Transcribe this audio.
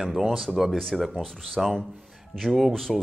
Mendonça, do ABC da Construção, Diogo Souza.